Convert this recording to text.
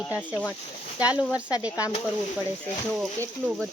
દીધા છે. ચાલુ વરસાદે કામ કરવું પડે છે. જુઓ કેટલું બધું.